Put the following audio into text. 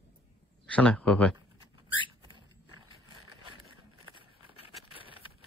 上来，灰灰。